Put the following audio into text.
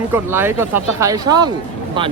กดไลค์ กด Subscribe ช่องบัน